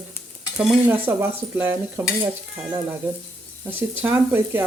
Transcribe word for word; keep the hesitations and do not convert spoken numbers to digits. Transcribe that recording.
खमंग असा वास सुटला आहे आणि खमंग अशी खायला लागेल अशी छानपैकी.